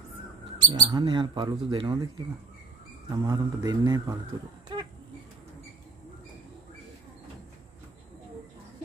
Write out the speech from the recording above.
ඒ අහන්නේ යාර පළතුරු දෙනවද කියලා. සමහරුන්ට දෙන්නේ නැහැ පළතුරු.